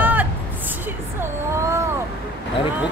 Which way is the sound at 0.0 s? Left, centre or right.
Centre.